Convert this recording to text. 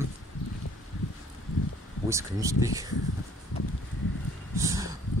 Auskünftig.